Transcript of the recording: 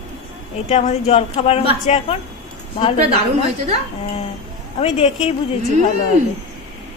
এটা আমাদের জলখাবার হচ্ছে এখন। ভালো দারুণ হয়েছে। হ্যাঁ, আমি দেখেই বুঝেছি ভালো হবে।